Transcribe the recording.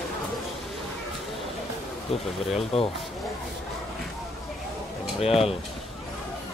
Tuh 5 real tuh. 5 real.